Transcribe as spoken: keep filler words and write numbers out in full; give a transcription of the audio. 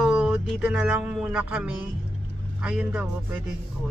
So, dito na lang muna kami. Ayun daw, oh, pwede. Oh,